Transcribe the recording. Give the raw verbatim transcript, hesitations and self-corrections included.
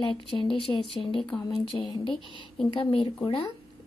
Like చేయండి, share చేయండి, comment చేయండి. ఇంకా మీరు కూడా.